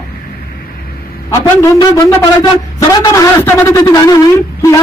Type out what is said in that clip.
आपण 2 दिवस बंद पडायचा, सर्वांना महाराष्ट्रामध्ये त्याची जाणीव होईल की.